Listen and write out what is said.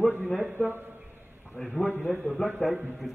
Joie du Net Black Type, puisque.